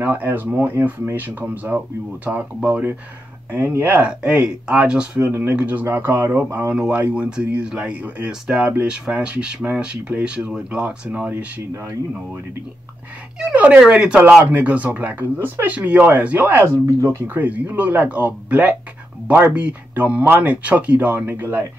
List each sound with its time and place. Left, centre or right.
0.0 s speech: right
5.9 s speech: right
6.7 s speech: centre
13.4 s speech: centre
15.3 s speech: right
15.6 s speech: centre
16.8 s speech: right
17.3 s speech: right